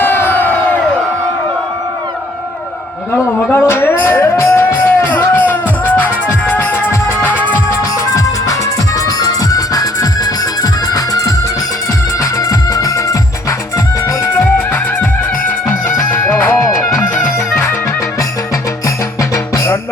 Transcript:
વગાડો વગાડો એ.